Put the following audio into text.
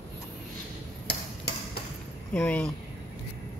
因为。